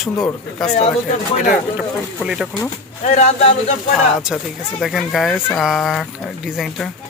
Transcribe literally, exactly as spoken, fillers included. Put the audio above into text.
সুন্দর কাজটা দেখেন। এটা এটা খুলে, এটা খোলো। আচ্ছা ঠিক আছে, দেখেন গাইস ডিজাইনটা।